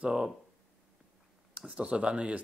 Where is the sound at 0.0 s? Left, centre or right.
Centre.